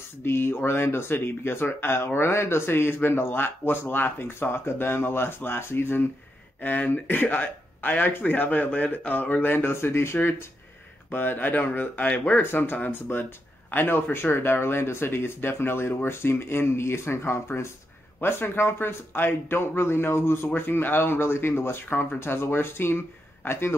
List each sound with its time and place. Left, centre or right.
0.2 s speech: left